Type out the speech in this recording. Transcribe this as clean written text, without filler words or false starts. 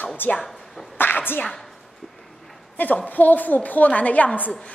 吵架、打架，那种泼妇泼男的样子。